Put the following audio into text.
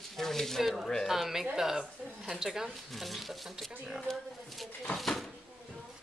Here we need another red. Make the pentagon, finish the pentagon. Do you know the mathematician?